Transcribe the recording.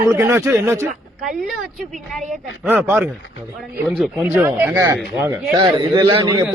உங்களுக்கு என்னாச்சு? என்னாச்சு? கல்லு வச்சு பின்னாடியே தட்டு. பாருங்க. கொஞ்சம் கொஞ்சம் வாங்க. சார், இதெல்லாம் நீங்க.